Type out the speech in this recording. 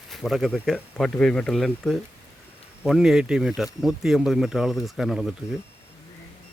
வடக்கு தெற்க 45 metre length, 180 metre, 180 metre ஆழத்துக்கு ஸ்கேன் நடந்துகிட்ருக்கு.